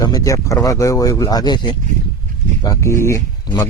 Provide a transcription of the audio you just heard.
ગમે ત્યાં ફરવા ગયો હોય એવું લાગે છે. બાકી.